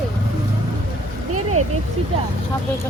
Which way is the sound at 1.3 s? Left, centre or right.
Right.